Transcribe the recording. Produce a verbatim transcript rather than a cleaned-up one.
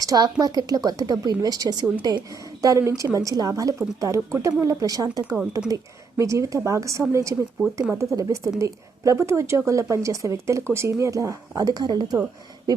Stock మార్కెట్లో కొత్త డబ్బు ఇన్వెస్ట్ చేసి ఉంటే దాని నుంచి మంచి లాభాలు పొందుతారు. కుటుంబంలో ప్రశాంతంగా ఉంటుంది. మీ జీవిత భాగస్వామి నుంచి మీకు పూర్తి మద్దతు లభిస్తుంది. ప్రభుత్వ ఉద్యోగంలో పనిచేసే వ్యక్తులకు సీనియర్ల అధికారులతో.